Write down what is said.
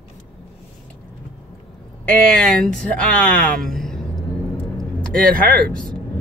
And it hurts.